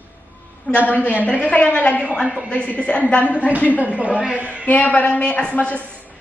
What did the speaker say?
Gagawin ko yan. Talaga kaya nga lagi akong antok, guys, eh, kasi ang dami ko talaga ginagawa. Kaya parang may as much as